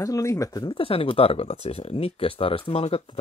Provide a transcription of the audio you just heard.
Mä silloin ihmettelin, että mitä sä niinku tarkoitat siis Nikke Star. Sitten mä aloin katsoa.